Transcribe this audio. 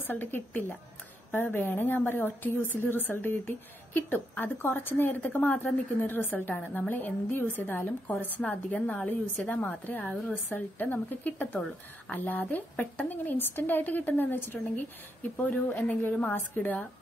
Result കിട്ടില്ല. ഇപ്പൊ വേണേ ഞാൻ പറയും ഒറ്റ യൂസിൽ റിസൾട്ട് കിട്ടും. അത് കുറച്ച് നേരത്തേക്ക് മാത്രം നിൽക്കുന്ന ഒരു റിസൾട്ടാണ്. നമ്മൾ എന്ത് യൂസ് ചെയ്താലും കുറച്ച് അധികം നാൾ യൂസ് ചെയ്താൽ മാത്രമേ ആ ഒരു റിസൾട്ട് നമുക്ക് കിട്ടത്തുള്ളൂ. അല്ലാതെ പെട്ടെന്ന് ഇങ്ങനെ ഇൻസ്റ്റന്റ് ആയിട്ട് കിട്ടുന്നതെന്ന് വെച്ചിട്ടുണ്ടെങ്കിൽ ഇപ്പോൾ ഒരു എന്തെങ്കിലും ഒരു മാസ്ക് ഇടുക,